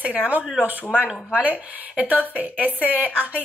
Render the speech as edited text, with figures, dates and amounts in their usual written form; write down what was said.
Segregamos los humanos, ¿vale? Entonces, ese aceite